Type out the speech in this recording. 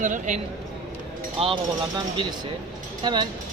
Sanırım en ağ babalardan birisi. Hemen.